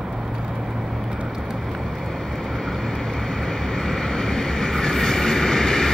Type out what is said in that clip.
(no speech)